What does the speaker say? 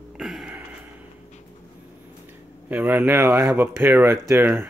And right now I have a pair right there.